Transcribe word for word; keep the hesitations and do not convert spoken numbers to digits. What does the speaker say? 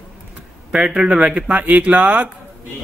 Petrol डलवाया कितना, एक लाख।